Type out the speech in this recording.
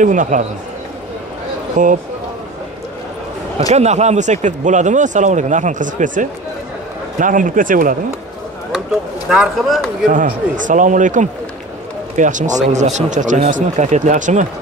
Bu narxlarni. Xo'p. Aka, narxlarni bilsak bo'ladimi? Assalomu alaykum. Narxini qiziqib ketsak. Narxini bilib ketsak bo'ladimi? 19 narximi? 23 ming. Assalomu alaykum. Aka, yaxshimisiz? Sog'ligingiz yaxshimi? Charchamayapsizmi? Kayfiyatlar yaxshimi?